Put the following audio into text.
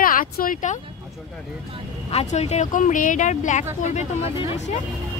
আঁচলটা এরকম রেড আর ব্ল্যাক পড়বে তোমাদের এসে।